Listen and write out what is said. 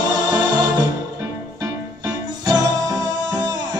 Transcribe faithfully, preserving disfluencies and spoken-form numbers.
Vai.